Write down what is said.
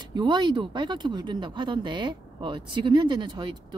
요 아이도 빨갛게 물든다고 하던데 지금 현재는 저희 집도.